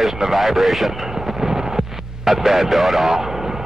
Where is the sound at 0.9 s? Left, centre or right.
Centre.